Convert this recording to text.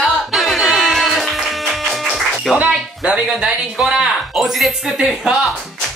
今回ラビ君大人気コーナー、お家で作ってみよう。